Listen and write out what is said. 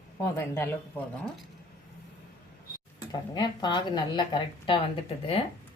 போதும், இந்த அளவுக்கு போதும். பாருங்க, பாகு நல்லா கரெக்டாக வந்துட்டுது.